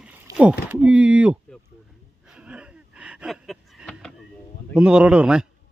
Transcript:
ഓ അയ്യോ, ഒന്ന് പുറകോട്ട് വരണേ.